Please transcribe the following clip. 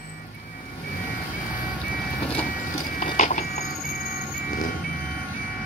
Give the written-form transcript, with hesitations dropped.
(no speech)